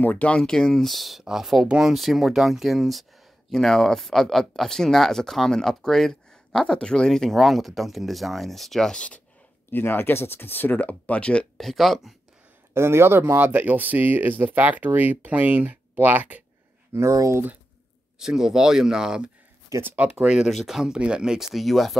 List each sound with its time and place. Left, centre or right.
0.0 s speech: left
0.4 s speech: centre
9.7 s speech: left
11.5 s speech: centre
12.7 s speech: right
16.9 s speech: right
18.2 s speech: centre
19.7 s speech: right
20.1 s speech: centre